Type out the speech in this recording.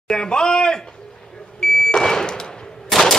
Stand by.